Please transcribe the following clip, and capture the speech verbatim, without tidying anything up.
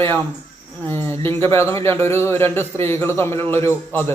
ലിംഗഭേദമില്ലാണ്ട് ഒരു രണ്ട് സ്ത്രീകൾ തമ്മിലുള്ളൊരു അത്.